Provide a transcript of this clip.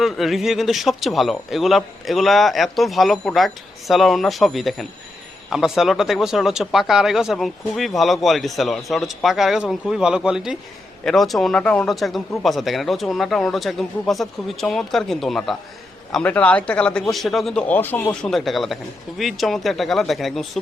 Review কিন্তু সবচেয়ে ভালো। এগুলা এগুলা এত ভালো প্রোডাক্ট, সালোয়ার ওড়না সবই দেখেন। আমরা সালোয়ারটা দেখবো, সালোয়ার হচ্ছে পাকা 2.5 গজ এবং খুবই ভালো কোয়ালিটির সালোয়ার। সালোয়ার হচ্ছে পাকা 2.5 গজ এবং খুবই ভালো কোয়ালিটি। এটা হচ্ছে ওড়নাটা, ওড়নাটা হচ্ছে একদম পুরো পাসাত। দেখেন, এটা হচ্ছে ওড়নাটা, ওড়নাটা হচ্ছে একদম পুরো পাসাত, খুবই চমৎকার কিন্তু ওড়নাটা। আমরা এটার আরেকটা কালার দেখবো, সেটাও কিন্তু অসম্ভব সুন্দর একটা কালার। দেখেন, খুবই চমৎকার একটা কালার, দেখেন একদম।